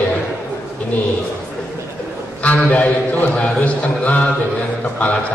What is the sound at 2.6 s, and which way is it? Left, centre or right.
A man's voice, left.